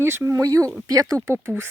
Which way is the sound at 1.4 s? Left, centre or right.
Right.